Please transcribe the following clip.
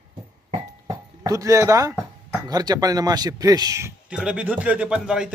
धुतले एकदा घरच्या पाण्यानं मासे फ्रेश. तिकडे बी धुतले होते, पण जरा इथं.